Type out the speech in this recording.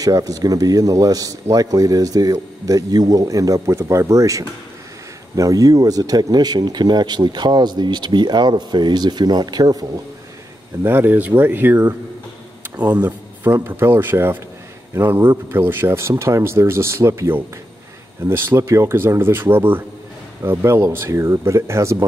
Shaft is going to be in, the less likely it is that you will end up with a vibration. Now you as a technician can actually cause these to be out of phase if you're not careful, and that is right here on the front propeller shaft and on rear propeller shaft. Sometimes there's a slip yoke, and the slip yoke is under this rubber bellows here, but it has a bunch